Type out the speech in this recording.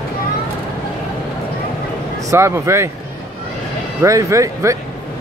Simon, vem. Vem, vem, vem.